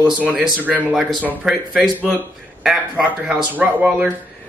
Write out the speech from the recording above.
Us on Instagram and like us on Facebook at Proctor House Rottweiler.